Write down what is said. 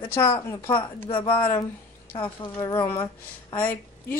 The top and the bottom off of Aroma. I usually